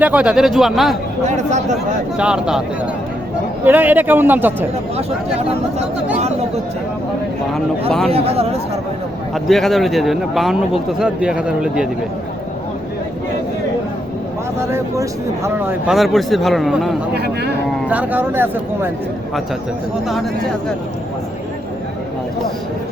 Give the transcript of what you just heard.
এটা কয় দাঁত? এটা জুয়ান না? চার দাঁত। এটা এটা এটা কেমন দাম চাচ্ছে? 52, 52। আর 2-1 হাজার হলে দিয়ে দেবেন না? 52 বলতেছে, আর 2-1 হাজার হলে দিয়ে দিবে। বাজারে পরিস্থিতি ভালো নয়। বাজার পরিস্থিতি ভালো না, না? যার কারণে আছে কমাইছে। আচ্ছা আচ্ছা আচ্ছা। কত হাটেচ্ছে আজকে।